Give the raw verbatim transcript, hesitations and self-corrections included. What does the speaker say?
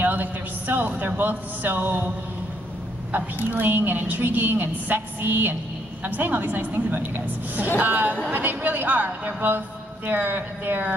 Know, like they're so, they're both so appealing and intriguing and sexy, and I'm saying all these nice things about you guys. Um, but they really are. They're both, they're, they're.